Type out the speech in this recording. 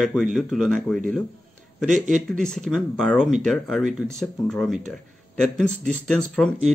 কৰি দিলোঁ, তুলনা কৰি দিলোঁ। গতিকে এইটো দিছে কিমান? 12 মিটাৰ আৰু এইটো দিছে 15 metre. That means distance from A.